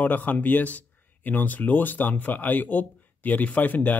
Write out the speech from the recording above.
Gaan wees en ons los dan vir y op deur die 35.